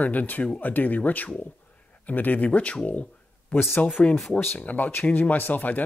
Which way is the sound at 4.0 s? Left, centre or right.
Left.